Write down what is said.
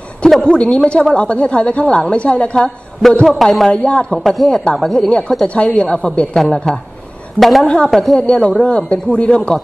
ที่เราพูดอย่างนี้ไม่ใช่ว่าเราเอาประเทศไทยไว้ข้างหลังไม่ใช่นะคะ โดยทั่วไปมารยาทของประเทศต่างประเทศอย่างเงี้ยเขาจะใช้เรียง alphabet กันนะคะ ดังนั้น 5 ประเทศเนี่ยเราเริ่มเป็นผู้ที่เริ่มก่อ